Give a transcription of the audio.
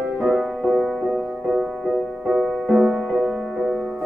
(no speech)